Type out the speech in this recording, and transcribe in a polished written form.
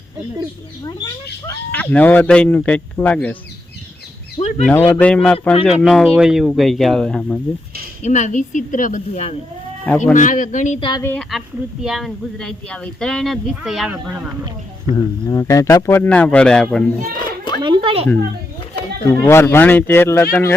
નવોદય નું કંઈક લાગે છે. નવોદયમાં પણ જો ન હોય એવું કંઈક આવે આમાં જો. એમાં વિચિત્ર બધું આવે. આપણને એમાં આવે ગણિત આવે, આકૃતિ આવે ને ગુજરાતી આવે, ત્રણ જ વિષય આવે ભણવામાં. એમાં કઈ ટપો જ ના પડે આપણને. મન પડે. તું બોર ભણી હતી એટલે તને.